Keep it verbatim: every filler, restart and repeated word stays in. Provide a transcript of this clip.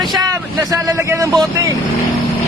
Siya, nasa lalagyan ng bote.